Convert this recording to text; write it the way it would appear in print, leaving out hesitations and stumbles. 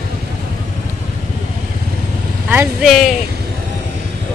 Asik.